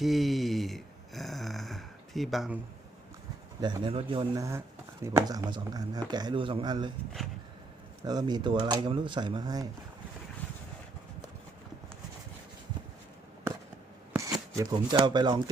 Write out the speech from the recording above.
ที่บัง แดดในรถยนต์นะฮะนี่ผมสั่งมาสองอันนะครับแกะให้ดูสองอันเลย แล้วก็มีตัวอะไรก็ไม่รู้ใส่มาให้ เดี๋ยวผมจะเอาไปลอง